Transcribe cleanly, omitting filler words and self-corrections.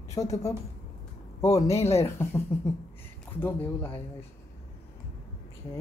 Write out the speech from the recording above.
Show to Papa. Oh, nei lai. Kudo meu la hai. Okay.